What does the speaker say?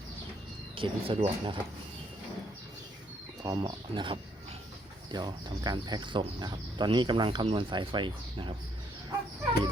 เข็นสะดวกนะครับ พอเหมาะนะครับ เดี๋ยวทำการแพ็คส่งนะครับ ตอนนี้กำลังคำนวณสายไฟนะครับ ที่